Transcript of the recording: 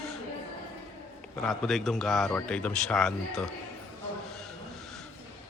पण आतमध्ये एकदम गार वाटतं, एकदम शांत.